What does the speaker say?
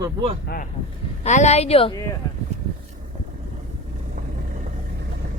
હાલ આવી ગયો. એ હા.